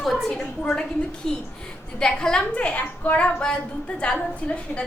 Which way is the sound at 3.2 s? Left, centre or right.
Centre.